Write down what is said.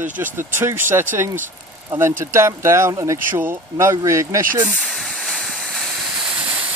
There's just the two settings, and then to damp down and ensure no reignition.